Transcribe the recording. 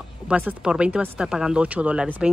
Por 20 vas a estar pagando $8.